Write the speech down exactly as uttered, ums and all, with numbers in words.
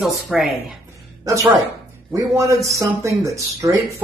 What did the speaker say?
Spray. That's right. We wanted something that's straightforward.